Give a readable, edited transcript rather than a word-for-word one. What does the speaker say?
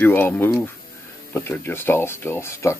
Do all move, but they're just all still stuck.